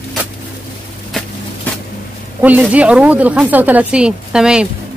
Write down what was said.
كل دي عروض ال 35. تمام.